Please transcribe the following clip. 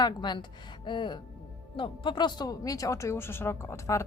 Fragment. No, po prostu mieć oczy i uszy szeroko otwarte.